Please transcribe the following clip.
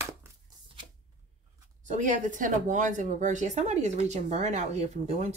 So we have the Ten of Wands in reverse. Yeah, somebody is reaching burnout here from doing